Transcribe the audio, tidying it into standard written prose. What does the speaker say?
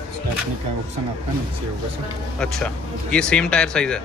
Stepney का option आपका नीचे होगा सर। अच्छा, ये same tyre size है।